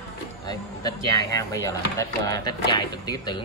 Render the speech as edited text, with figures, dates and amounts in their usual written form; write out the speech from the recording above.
Đây, test chai ha, bây giờ là test chai trực tiếp từ.